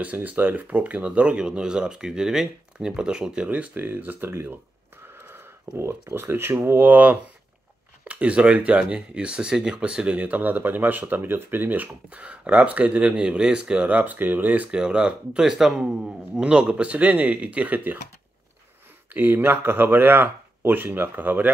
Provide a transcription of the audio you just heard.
Есть они стояли в пробке на дороге в одной из арабских деревень, к ним подошел террорист и застрелил их. Вот. После чего израильтяне из соседних поселений, там надо понимать, что там идет вперемешку. Арабская деревня, еврейская, арабская, еврейская, арабская. То есть там много поселений и тех, и тех. И мягко говоря, очень мягко говоря,